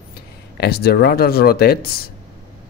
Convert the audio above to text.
As the rotor rotates,